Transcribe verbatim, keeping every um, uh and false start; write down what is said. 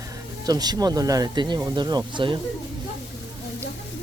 좀 심어 놓으라 그랬더니 오늘은 없어요.